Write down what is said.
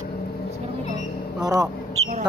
Loro.